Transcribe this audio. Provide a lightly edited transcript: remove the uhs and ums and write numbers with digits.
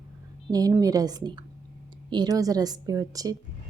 నేను మీ రజని. ఈరోజు రెసిపీ వచ్చి